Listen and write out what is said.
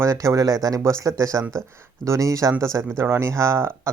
ठेवलेल्या आहेत आणि बसल्यात त्या शांत. दोन्हीही शांतच आहेत मित्रांनो. आणि हा.